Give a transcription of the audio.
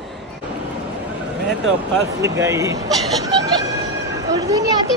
मैं तो फंस गई। उर्दू नहीं आती।